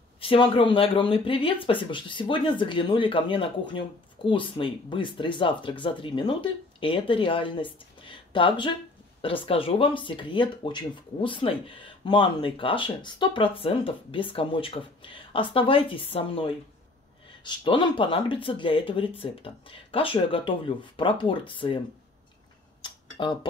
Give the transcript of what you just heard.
Всем огромный-огромный привет! Спасибо, что сегодня заглянули ко мне на кухню. Вкусный, быстрый завтрак за 3 минуты – это реальность. Также расскажу вам секрет очень вкусной манной каши 100% без комочков. Оставайтесь со мной. Что нам понадобится для этого рецепта? Кашу я готовлю в пропорции.